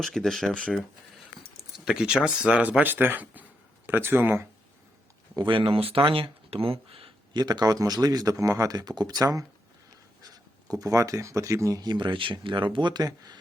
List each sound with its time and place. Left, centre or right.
0.0 s speech: centre
1.8 s speech: centre; by 4.4 s right
5.4 s speech: right
7.3 s speech: right
11.8 s speech: right